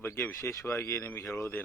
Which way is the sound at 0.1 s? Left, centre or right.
Left.